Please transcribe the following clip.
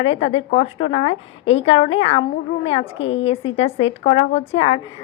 তাদের কষ্ট না হয়, এই কারণে আম্মুর রুমে আজকে এই এসিটা সেট করা হচ্ছে। আর